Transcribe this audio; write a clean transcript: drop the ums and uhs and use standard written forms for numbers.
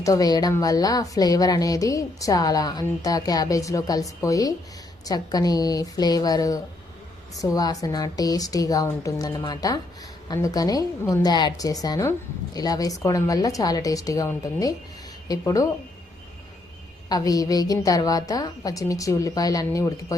వేయడం వల్ల ఫ్లేవర్ అనేది చాలా అంత క్యాబేజ్లో కలిసిపోయి చక్కని ఫ్లేవర్, సువాసన, టేస్టీగా ఉంటుందన్నమాట. అందుకని ముందే యాడ్ చేశాను. ఇలా వేసుకోవడం వల్ల చాలా టేస్టీగా ఉంటుంది. ఇప్పుడు అవి వేగిన తర్వాత పచ్చిమిర్చి, ఉల్లిపాయలు అన్నీ ఉడికిపోయి.